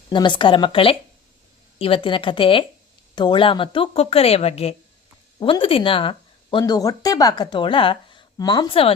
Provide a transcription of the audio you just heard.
ನಮಸ್ಕಾರ ಮಕ್ಕಳೇ, ಇವತ್ತಿನ ಕತೆ ತೋಳ ಮತ್ತು ಕೊಕ್ಕರೆಯ ಬಗ್ಗೆ. ಒಂದು ದಿನ ಒಂದು ಹೊಟ್ಟೆಬಾಕ ತೋಳ ಮಾಂಸವನ್ನು.